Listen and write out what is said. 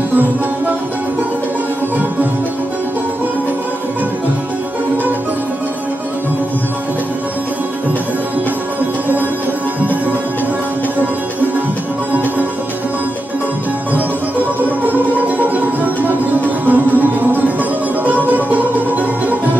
(no speech)